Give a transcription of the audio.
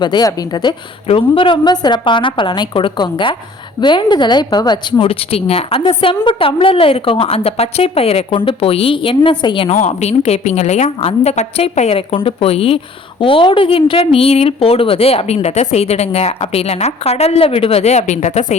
அப்படின்றது ரொம்ப ரொம்ப சிறப்பான பலனை கொடுக்குங்க. வேண்டுதலை இப்போ வச்சு முடிச்சிட்டீங்க. அந்த செம்பு டம்ளர்ல இருக்கவும் அந்த பச்சை பயிரை கொண்டு போய் என்ன செய்யணும் அப்படின்னு கேட்பீங்க இல்லையா? அந்த பச்சை பயிரை கொண்டு போய் ஓடுகின்ற நீரில் போடுவது அப்படின்றத செய்திடுங்க. அப்படி இல்லைன்னா கடல்ல விடுவது அப்படின்றத.